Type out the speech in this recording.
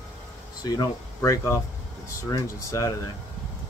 so you don't break off the syringe inside of there.